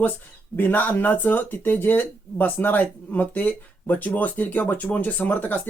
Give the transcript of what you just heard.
दिवस बिना अन्नाचं तिथे जे बसणार आहेत, मग ते बच्चूभाऊ असतील किंवा बच्चूभाऊंचे समर्थक असतील.